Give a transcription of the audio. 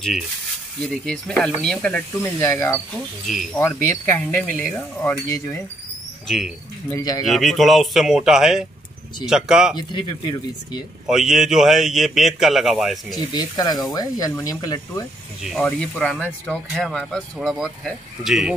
जी। ये देखिए, इसमें एल्युमिनियम का लट्टू मिल जाएगा आपको जी। और बेत का हैंडल मिलेगा और ये जो है जी मिल जाएगा। ये भी थोड़ा उससे मोटा है चक्का। ये 350 रुपीज़ की है। और ये जो है ये बेत का लगा हुआ है इसमें। जी, बेत का लगा हुआ है, ये एल्युमिनियम का लट्टू है जी। और ये पुराना स्टॉक है हमारे पास, थोड़ा बहुत है जी। तो वो।